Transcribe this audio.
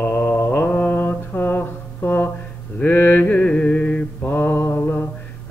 Patach le bala.